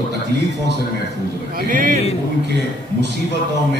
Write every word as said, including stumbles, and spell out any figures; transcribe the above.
तकलीफों से महफूज रखे, उनके मुसीबतों में।